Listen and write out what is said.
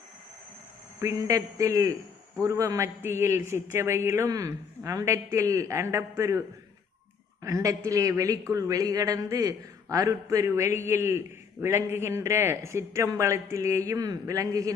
பிண்டத்தில் புருவ மத்தியில் சிற்றவையிலும் அண்டத்தில் அண்டத்திலே வெளிக்குள் வெளிகடந்து அருட்பெரு வெளியில் விளங்குகின்ற சிற்றம்பலத்திலேயும் விளங்குகின்ற.